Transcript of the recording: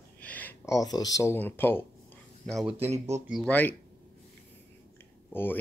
Author of Soul on the Pole. Now, with any book you write or